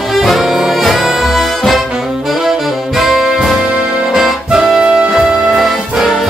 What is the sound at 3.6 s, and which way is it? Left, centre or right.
Music, right.